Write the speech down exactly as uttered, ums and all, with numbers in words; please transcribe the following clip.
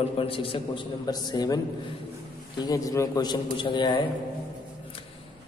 One point six है question number seven, ठीक है, जिसमें क्वेश्चन पूछा गया है।